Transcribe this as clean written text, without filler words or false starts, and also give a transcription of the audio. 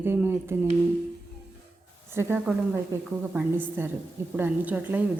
ఏదేమైతేనేమి శ్రీకాకుళం వైపు ఎక్కువగా పండిస్తారు. ఇప్పుడు అన్ని చోట్ల ఇవి.